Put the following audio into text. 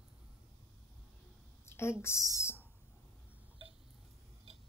Eggs.